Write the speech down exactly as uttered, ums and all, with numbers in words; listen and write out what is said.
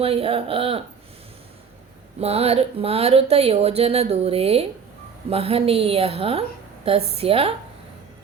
మారు మారుతయోజనదూరే మహనీయః తస్య.